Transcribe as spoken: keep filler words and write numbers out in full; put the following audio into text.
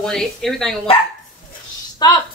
One X, everything on one X. Stop.